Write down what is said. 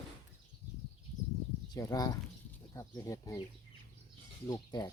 เชื้อรานะครับหรือเฮ็ดให้ ลูกแตก